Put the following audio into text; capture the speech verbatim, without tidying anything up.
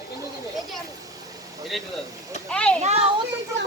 না, ও তো।